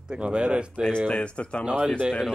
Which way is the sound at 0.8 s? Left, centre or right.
Centre.